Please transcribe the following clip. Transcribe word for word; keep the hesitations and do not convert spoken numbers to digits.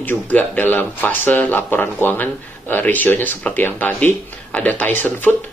Juga dalam fase laporan keuangan, uh, rasionya seperti yang tadi. Ada Tyson Food.